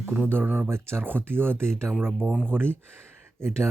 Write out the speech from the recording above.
কোনো ধরনের বাচ্চার ক্ষতি হয় তো এটা আমরা বহন করি। এটা।